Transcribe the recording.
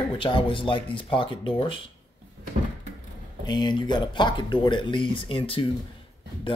Which I always like these pocket doors. And you got a pocket door that leads into the